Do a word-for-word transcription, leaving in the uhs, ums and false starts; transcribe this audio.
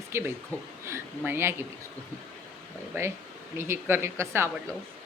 इसके बायको, मन्या की बायको. Bye bye. आणि हे कर्ल कसं आवडलं?